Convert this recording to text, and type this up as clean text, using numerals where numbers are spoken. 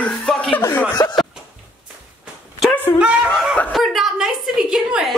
You fucking cunt. Jason! We're not nice to begin with.